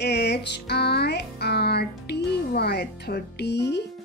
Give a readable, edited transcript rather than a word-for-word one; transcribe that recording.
H I R T Y 30.